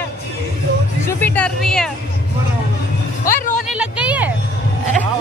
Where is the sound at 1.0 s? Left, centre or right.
Centre.